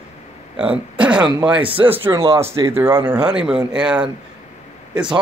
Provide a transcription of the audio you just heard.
And my sister-in-law stayed there on her honeymoon, and it's